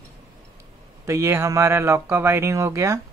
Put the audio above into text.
तो ये हमारा लॉक का वायरिंग हो गया।